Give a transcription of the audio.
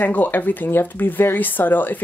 Tangle everything. You have to be very subtle. If